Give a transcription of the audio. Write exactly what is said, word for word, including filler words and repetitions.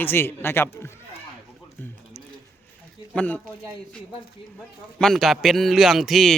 จังซี่นะครับ มัน มันก็เป็นเรื่องที่